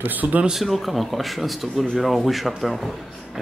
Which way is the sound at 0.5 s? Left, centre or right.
Centre.